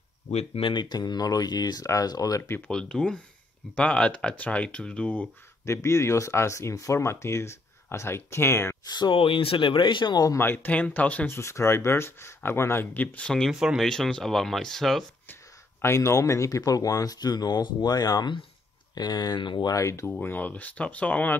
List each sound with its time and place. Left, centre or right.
0.7 s speech: left
2.7 s speech: centre
5.7 s speech: left
8.8 s speech: left
10.4 s speech: left
11.3 s speech: left
13.2 s speech: centre
13.5 s speech: centre
13.8 s speech: centre
15.8 s speech: left
19.7 s speech: left
20.1 s speech: left